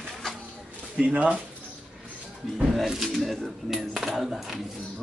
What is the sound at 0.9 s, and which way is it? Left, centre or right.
Speech, right.